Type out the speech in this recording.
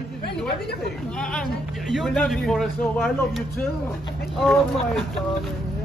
You did it for us, so I love you too. Oh my darling.